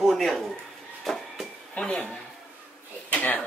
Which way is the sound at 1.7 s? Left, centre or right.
Centre.